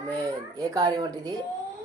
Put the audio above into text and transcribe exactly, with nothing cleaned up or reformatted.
ఆమేన్. ఏ కార్యం అంటే ఇది?